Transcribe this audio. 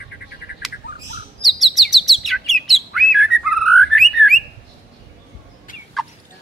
(no speech)